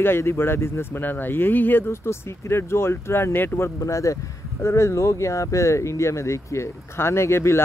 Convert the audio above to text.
यदि बड़ा बिजनेस बनाना है। यही है दोस्तों सीक्रेट जो ultra net worth बनाते हैं। अदरवाइज लोग यहाँ पे इंडिया में देखिए खाने के भी।